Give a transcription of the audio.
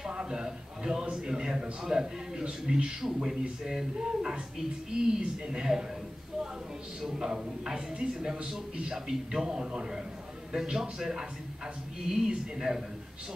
Father does in heaven, so that it should be true when he said, as it is in heaven, so as it is in heaven, so it shall be done on earth. Then John said, as he is in heaven, so